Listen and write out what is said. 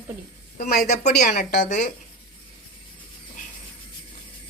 ഇത് മൈദപ്പൊടിയാണ് കേട്ടോ അത്.